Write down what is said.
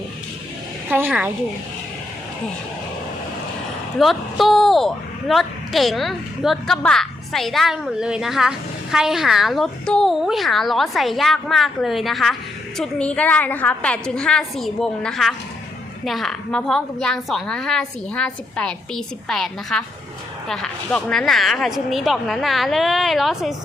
ใครหาอยู่ เนี่ย รถตู้ รถเก๋ง รถกระบะใส่ได้หมดเลยนะคะ ใครหารถตู้อุ๊ยหาล้อใส่ยากมากเลยนะคะ ชุดนี้ก็ได้นะคะ 8.54 วงนะคะ เนี่ยค่ะ มาพร้อมกับยาง 255 4 58 ปี 18 นะคะ เนี่ยค่ะ ดอกหนาๆค่ะ ชุดนี้ดอกหนาๆเลยล้อส